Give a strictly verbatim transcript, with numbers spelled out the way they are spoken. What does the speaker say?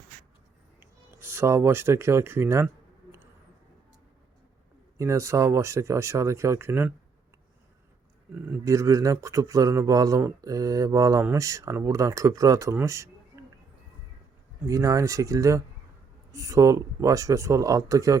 Sağ baştaki aküyle yine sağ baştaki aşağıdaki akünün birbirine kutuplarını bağlı, e, bağlanmış. Hani buradan köprü atılmış. Yine aynı şekilde sol baş ve sol alttaki.